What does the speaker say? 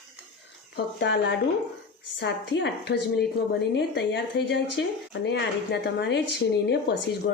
ફક્ત આ લાડુ 7થી 8 જ મિનિટમાં બનીને તૈયાર થઈ જાય છે અને આ રીતના તમારે છીણીને પછી જ ગોળ.